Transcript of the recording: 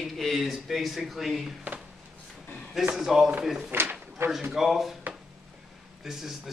Is basically, this is all the Fifth Fleet. The Persian Gulf, this is the